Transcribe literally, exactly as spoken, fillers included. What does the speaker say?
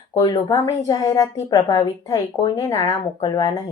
કોઈ લોભામણી જાહેરાતથી પ્રભાવિત થઈ કોઈને નાણાં મોકલવા નહીં.